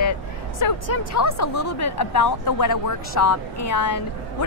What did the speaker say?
So Tim, tell us a little bit about the Weta Workshop and what